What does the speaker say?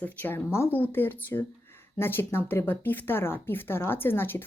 Вивчаємо малу терцію. Значить, нам треба півтора. Півтора – це значить.